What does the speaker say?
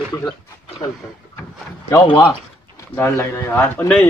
चल चल। क्या हुआ? डर लग रहा है यार। नहीं।